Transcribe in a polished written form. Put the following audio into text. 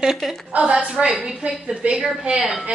Oh, that's right. We picked the bigger pan.